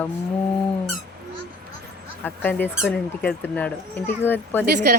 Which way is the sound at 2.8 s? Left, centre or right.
Centre.